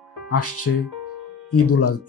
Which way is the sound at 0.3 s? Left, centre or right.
Left.